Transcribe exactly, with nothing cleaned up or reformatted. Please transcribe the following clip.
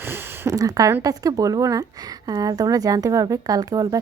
কারণটা আজকে বলবো না, তোমরা জানতে পারবে কালকে বলবে।